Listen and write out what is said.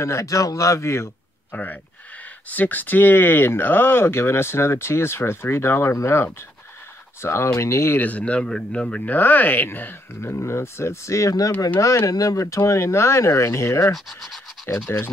And I don't love you. All right. 16. Oh, giving us another tease for a $3 mount. So all we need is a number 9. And then let's see if number 9 and number 29 are in here. If there's